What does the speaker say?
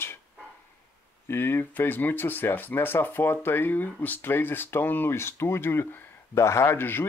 E fez muito sucesso. Nessa foto aí, os três estão no estúdio da Rádio.